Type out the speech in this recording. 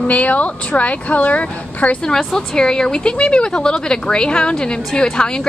Male tricolor Parson Russell Terrier. We think maybe with a little bit of Greyhound in him too, Italian.